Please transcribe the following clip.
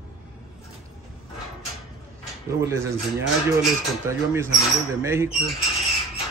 Luego les enseñaba yo, les contaba yo a mis amigos de México.